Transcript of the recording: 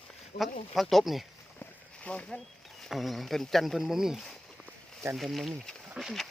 ผักตบนี่ มองเพิ่น เพิ่นจันเพิ่นบ่มี จันเพิ่นบ่มี